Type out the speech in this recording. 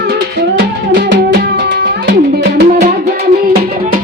ఓ నరుడా, ఇందిరమ్మ రాజ్యాన్ని.